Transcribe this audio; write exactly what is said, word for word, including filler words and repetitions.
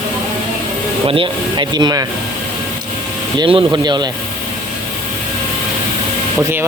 วันนี้ไอติมมา เลี้ยงนุ่นคนเดียวเลย โอเคปะ